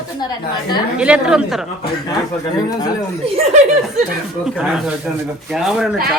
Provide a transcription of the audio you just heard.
వీళ్ళిద్దరు ఉంటారు. కెమెరా.